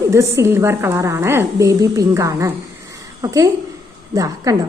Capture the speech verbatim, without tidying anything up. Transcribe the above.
ഇത് സിൽവർ കളറാണ്, baby pink ആണ്. ഓക്കെ, ഇതാ കണ്ടോ.